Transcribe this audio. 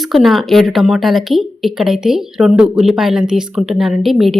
తీసుకున్న 7 టమోటాలకి ఇక్కడైతే 2 ఉల్లిపాయలను తీసుకుంటున్నానండి. మీడియం.